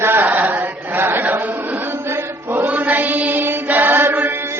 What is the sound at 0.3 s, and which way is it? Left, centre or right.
Chant, right.